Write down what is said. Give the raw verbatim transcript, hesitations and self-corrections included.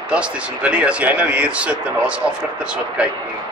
Fantasties. En Willie, as jy nou hier sit en daar's afrigters wat kyk en